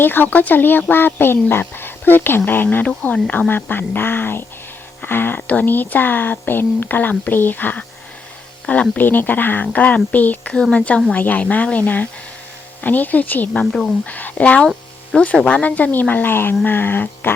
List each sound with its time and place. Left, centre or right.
0.0 s speech: left
2.8 s speech: left
5.4 s speech: left
9.0 s speech: left
10.5 s speech: centre
13.7 s speech: centre
14.0 s speech: left